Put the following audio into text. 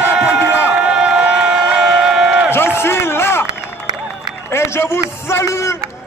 Paul Biya. Je suis là et je vous salue.